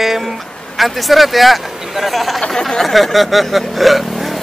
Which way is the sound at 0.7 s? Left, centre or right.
Centre.